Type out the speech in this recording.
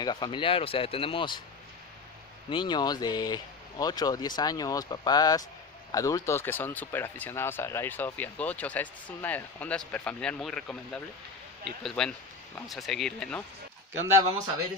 Mega familiar, o sea, tenemos niños de 8 o 10 años, papás, adultos que son súper aficionados al airsoft y al gotcha. O sea, esta es una onda súper familiar, muy recomendable. Y pues bueno, vamos a seguirle, ¿no? ¿Qué onda? Vamos a ver.